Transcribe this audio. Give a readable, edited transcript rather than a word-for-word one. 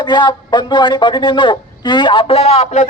या बंधू आणि भगिनींनो की आपल्याला आपल्या.